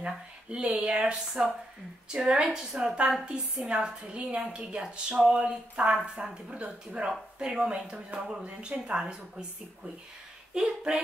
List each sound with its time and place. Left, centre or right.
0.0 s speech: right
10.5 s speech: centre